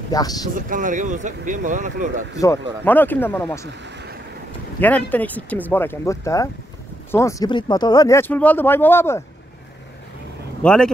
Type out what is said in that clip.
Yaxshi. Qiziqqanlarga bo'lsa, bemalol anaqa qilaveradi. Zo'r. Mana kimdan mana mashina? Yana bitta Nexia 2'miz bor ekan bu yerda. Sons gibrid motor. Necha pul bo'ldi, boy bobo bu? Va alaykum.